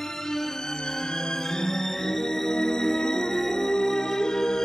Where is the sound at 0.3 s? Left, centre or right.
Centre.